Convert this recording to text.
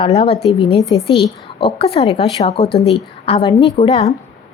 కళావతి వినేసేసి ఒక్కసారిగా షాక్ అవుతుంది. అవన్నీ కూడా.